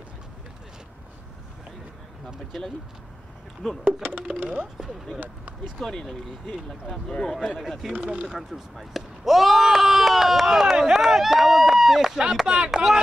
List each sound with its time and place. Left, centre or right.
3.8 s speech: right
4.3 s speech: right
5.8 s speech: centre
6.0 s speech: centre
7.9 s speech: right
8.4 s speech: centre
12.4 s speech: right
12.7 s speech: centre